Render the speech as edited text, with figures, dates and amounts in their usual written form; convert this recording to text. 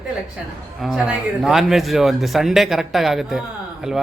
ಲಕ್ಷಣ ಚೆನ್ನಾಗಿರುತ್ತೆ. Non veg ಒಂದು ಸಂಡೇ ಕರೆಕ್ಟಾಗಿ ಆಗುತ್ತೆ ಅಲ್ವಾ?